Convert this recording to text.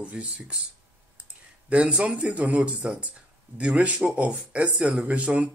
V6. Then something to note is that the ratio of ST elevation